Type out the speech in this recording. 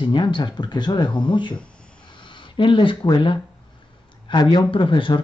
Enseñanzas, porque eso dejó mucho. En la escuela había un profesor.